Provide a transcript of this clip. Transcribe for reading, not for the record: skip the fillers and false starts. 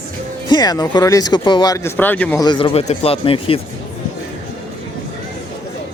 Ні, ну в королівську пивоварню справді могли зробити платний вхід.